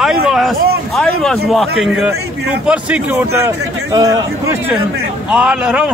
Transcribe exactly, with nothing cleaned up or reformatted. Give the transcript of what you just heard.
I was I was walking uh, to persecute uh, uh, Christian all around.